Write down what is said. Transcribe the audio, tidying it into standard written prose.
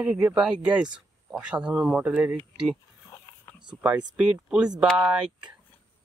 Bike guys, অসাধারণ মডেলের একটি super speed police bike.